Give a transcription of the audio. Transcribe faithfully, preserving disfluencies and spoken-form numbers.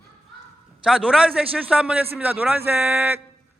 자, 노란색 실수 한번 했습니다. 노란색.